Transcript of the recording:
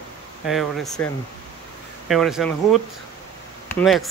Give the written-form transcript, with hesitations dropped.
Everything good. Next.